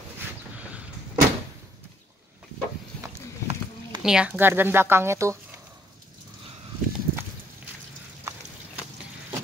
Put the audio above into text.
Ini ya, garden belakangnya tuh.